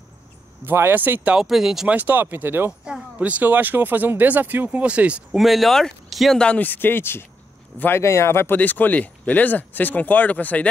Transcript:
vai aceitar o presente mais top, entendeu? Tá. Por isso que eu acho que eu vou fazer um desafio com vocês. O melhor que andar no skate vai ganhar, vai poder escolher, beleza? Vocês concordam com essa ideia?